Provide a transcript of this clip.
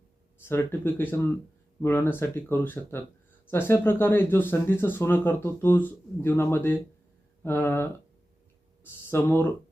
Certification मिळवण्यासाठी करू शकतात. अशा प्रकारे जो संधीचं सोनं करतो तोच जीवनामध्ये समोर.